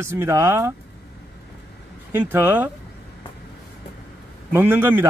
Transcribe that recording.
습니다. 힌트. 먹는 겁니다.